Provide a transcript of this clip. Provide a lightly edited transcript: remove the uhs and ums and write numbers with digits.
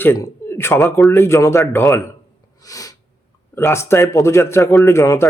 সভা করলেই জনতার ঢল, রাস্তায় পদযাত্রা করলে জনতার।